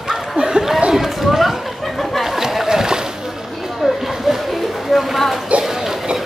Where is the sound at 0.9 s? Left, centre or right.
Centre.